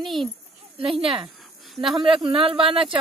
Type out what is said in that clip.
नहीं ना, न हमरे नल बाना।